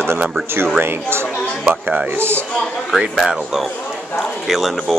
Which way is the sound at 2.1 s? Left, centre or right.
Right.